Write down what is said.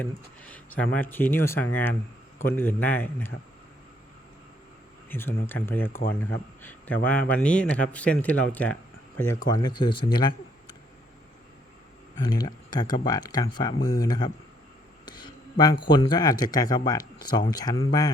สามารถชี้นิ้วสั่งงานคนอื่นได้นะครับ ในส่วนของการพยากรณ์นะครับ แต่ว่าวันนี้นะครับเส้นที่เราจะพยากรณ์ก็คือสัญลักษณ์ อันนี้ละกากบาทกลางฝ่ามือนะครับ บางคนก็อาจจะกากบาท2ชั้นบ้าง